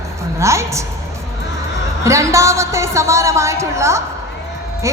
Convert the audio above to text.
Alright. രണ്ടാമത്തെ സമ്മാനമായിട്ടുള്ള.